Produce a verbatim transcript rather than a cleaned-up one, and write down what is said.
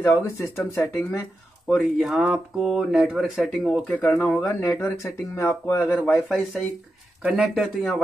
जाओगे system setting में और यहाँ आपको network setting okay करना होगा। नेटवर्क सेटिंग में आपको अगर वाईफाई सही कनेक्ट है तो यहाँ।